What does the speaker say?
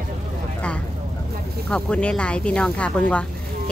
จ้ะ ขอบคุณหลายๆ พี่น้องค่ะ เบิ่งว่า